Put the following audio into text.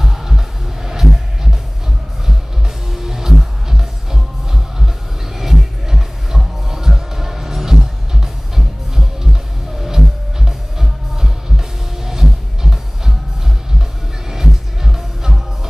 (no speech)